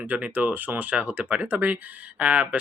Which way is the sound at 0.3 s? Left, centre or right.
Right.